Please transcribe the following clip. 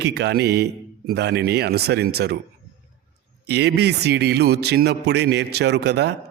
కానీ దానిని అనుసరించరు. ABCDలు చిన్నప్పుడే నేర్చారు కదా.